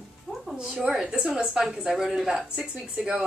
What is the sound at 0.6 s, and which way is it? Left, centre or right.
Speech, centre.